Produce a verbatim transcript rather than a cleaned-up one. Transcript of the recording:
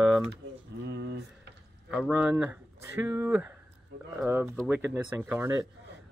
Um, I run two of the Wickedness Incarnate.